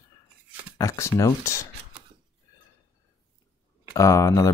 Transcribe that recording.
X-Note. Another